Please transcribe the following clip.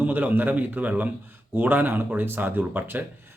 മുതൽ 1.5 മീറ്റർ വെള്ളം കൂടാനാണ് പുഴയിൽ സാധ്യതയുള്ളൂ. പക്ഷേ